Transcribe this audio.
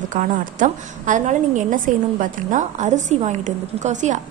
அதுக்கான அர்த்தம். அதனால் நீங்கள் என்ன செய்யணும்னு பார்த்தீங்கன்னா, அரிசி வாங்கிட்டு வந்து முக்கால்வாசி.